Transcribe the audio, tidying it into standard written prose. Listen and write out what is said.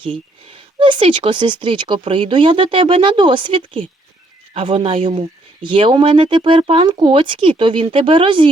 Їй: "Лисичко, сестричко, прийду я до тебе на досвідки". А вона йому: "Є у мене тепер пан Коцький, то він тебе.